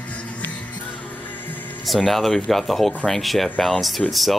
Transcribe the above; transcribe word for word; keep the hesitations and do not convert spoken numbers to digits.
So now that we've got the whole crankshaft balanced to itself,